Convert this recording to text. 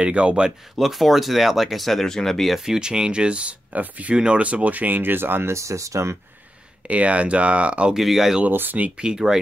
To go. But look forward to that. Like I said, there's going to be a few changes, a few noticeable changes on this system, and I'll give you guys a little sneak peek right